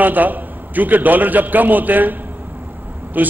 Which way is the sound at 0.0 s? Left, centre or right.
Right.